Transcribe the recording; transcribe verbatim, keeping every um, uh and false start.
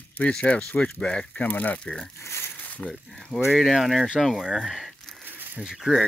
At least have switchbacks coming up here. But way down there somewhere is a creek.